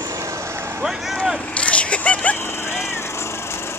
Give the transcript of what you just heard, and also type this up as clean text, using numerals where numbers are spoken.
Right foot.